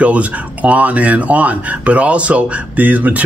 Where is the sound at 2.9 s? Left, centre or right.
Right.